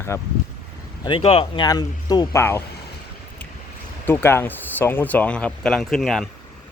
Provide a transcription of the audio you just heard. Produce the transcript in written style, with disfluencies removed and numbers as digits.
ครับ อันนี้ก็งานตู้เปล่า ตู้กลาง2x2นะครับกำลังขึ้นงาน